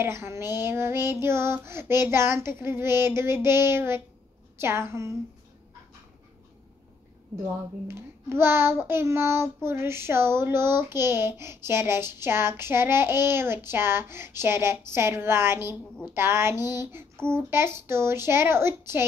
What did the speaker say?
अहमेव वेद्यो वेदान्तकृद्वेदविदेव चाहम्। द्वाविमौ पुरुषौ लोके क्षरश्चाक्षर एव च। क्षर सर्वाणि भूतानि कूटस्थोऽक्षर उच्यते।